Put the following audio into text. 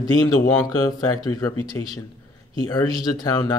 Redeem the Wonka factory's reputation. He urges the town not.